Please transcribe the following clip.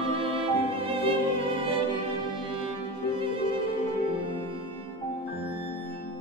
(no speech)